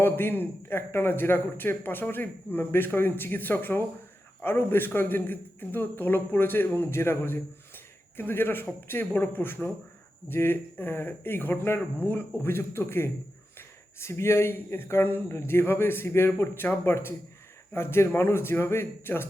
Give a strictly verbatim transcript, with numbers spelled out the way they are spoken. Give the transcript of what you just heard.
দিন একটানা জেরা করছে। পাশাপাশি বেশ কয়েকজন চিকিৎসক সহ আরও বেশ কয়েকজন কিন্তু তলব করেছে এবং জেরা করেছে। কিন্তু যেটা সবচেয়ে বড় প্রশ্ন যে এই ঘটনার মূল অভিযুক্ত কে? সিবিআই, কারণ যেভাবে সিবিআইয়ের উপর চাপ বাড়ছে, রাজ্যের মানুষ যেভাবে।